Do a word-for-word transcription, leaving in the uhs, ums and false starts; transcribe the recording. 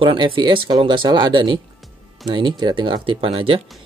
Ukuran F P S kalau nggak salah ada nih. Nah, ini kita tinggal aktifkan aja.